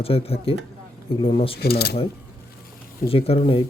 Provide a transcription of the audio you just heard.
বজায় থাকে, এগুলো নষ্ট না হয়। যে কারণে।